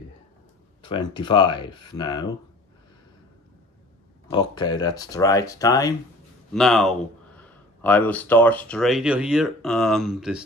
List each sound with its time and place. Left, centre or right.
0.8 s speech: centre
4.3 s speech: centre
6.5 s speech: centre